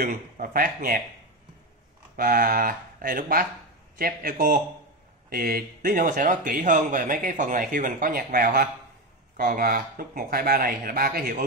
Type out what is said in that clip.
Dừng và phát nhạc. Và đây nút bass, treble, echo. Thì tí nữa mình sẽ nói kỹ hơn về mấy cái phần này khi mình có nhạc vào ha. Còn nút 1 2 3 này là ba cái hiệu ứng.